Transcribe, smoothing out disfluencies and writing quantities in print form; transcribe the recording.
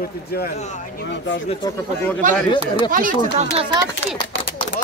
Идеально. Мы должны только поблагодарить. Полиция должна сообщить.